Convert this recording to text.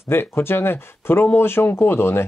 で、こちらね、プロモーションコードをね、